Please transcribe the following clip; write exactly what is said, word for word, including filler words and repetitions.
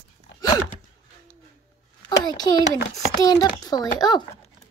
Oh, I can't even stand up fully. Oh.